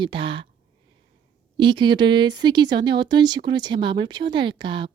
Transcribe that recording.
이 글을 쓰기 전에 어떤 식으로 제 마음을 표현할까?